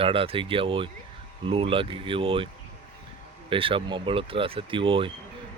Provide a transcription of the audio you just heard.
ઝાડા થઈ ગયા હોય, લૂ લાગી ગઈ હોય, પેશાબમાં બળતરા થતી હોય.